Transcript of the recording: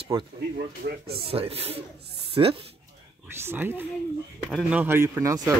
Sport Scythe. Scythe? Or Scythe? I don't know how you pronounce that.